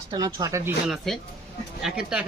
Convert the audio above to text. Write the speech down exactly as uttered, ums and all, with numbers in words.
পাঁচটা না ছটা ডিজাইন আছে, এক একটা।